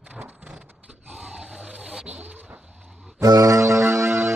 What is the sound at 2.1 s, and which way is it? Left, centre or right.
Vehicle, right.